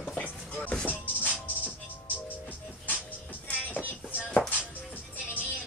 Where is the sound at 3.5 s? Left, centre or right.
Left.